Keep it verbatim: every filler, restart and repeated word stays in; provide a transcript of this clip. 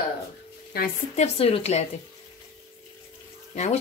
يعني الستة بصيروا ثلاثة يعني.